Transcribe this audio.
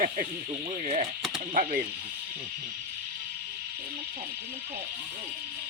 ถุงมือนี่แหละ มันมักเล่น มันแข็ง มันแข็งเว้ย